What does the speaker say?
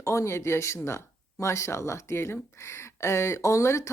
17 yaşında maşallah diyelim. Onları.